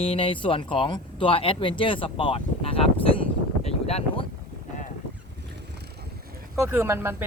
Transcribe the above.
มีในส่วนของตัว Adventure Sport นะครับ ซึ่งจะอยู่ด้านนู้น ก็คือมันเป็น